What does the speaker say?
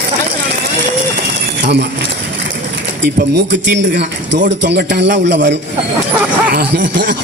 ஆமா, இப்ப மூக்குத்தின்னு இருக்கான், தோடு தொங்கட்டான்லாம் உள்ள வரும்.